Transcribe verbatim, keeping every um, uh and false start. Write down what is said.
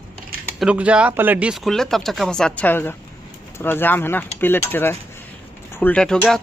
रुक जा, पहले डिस्क खुल ले तब चक्का फंसा अच्छा होगा। थोड़ा जाम है ना, प्लेट तेरा फुल टाइट हो गया।